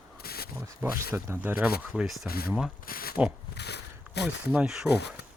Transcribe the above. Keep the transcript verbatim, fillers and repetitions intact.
Ось бачите, на деревах листя нема. О, ось знайшов.